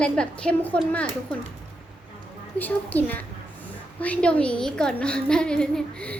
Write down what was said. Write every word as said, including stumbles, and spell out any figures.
แบบเข้มข้นมากทุกคน ไม่ชอบกินอะ ไว้ดมอย่างนี้ก่อนนอนได้นะเนี่ย